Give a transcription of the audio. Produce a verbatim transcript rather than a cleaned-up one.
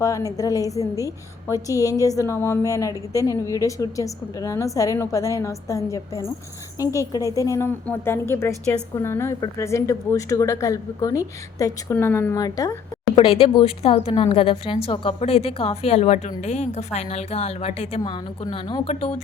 నిద్ర లేసింది. వచ్చి ఏం చేస్తున్నావు మమ్మీ అని అడిగితే నేను వీడియో షూట్ చేసుకుంటున్నాను, సరే నువ్వు పద నేను వస్తా అని చెప్పాను. ఇంకా ఇక్కడైతే నేను మొత్తానికి బ్రష్ చేసుకున్నాను. ఇప్పుడు ప్రజెంట్ బూస్ట్ కూడా కలుపుకొని తెచ్చుకున్నాను అనమాట. ఇప్పుడైతే బూస్ట్ తాగుతున్నాను కదా ఫ్రెండ్స్. ఒకప్పుడు అయితే కాఫీ అలవాటు ఉండే, ఇంకా ఫైనల్గా అలవాటు అయితే మానుకున్నాను. ఒక టూ.